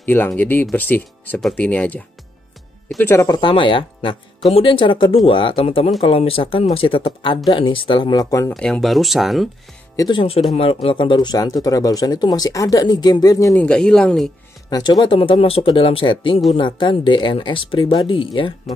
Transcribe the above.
Hilang, jadi bersih seperti ini aja. Itu cara pertama ya. Nah, kemudian cara kedua, teman-teman kalau misalkan masih tetap ada nih setelah melakukan yang barusan, itu yang sudah melakukan barusan, tutorial barusan itu masih ada nih gembernya nih, nggak hilang nih. Nah, coba teman-teman masuk ke dalam setting, gunakan DNS pribadi ya.